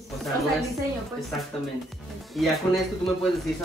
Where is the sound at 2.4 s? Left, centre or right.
Centre.